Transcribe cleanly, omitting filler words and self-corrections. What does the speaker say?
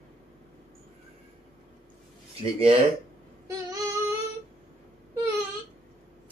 Sleep ya.